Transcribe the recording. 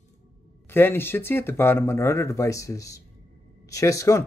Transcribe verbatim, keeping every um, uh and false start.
Then you should see at the bottom under other devices, just go and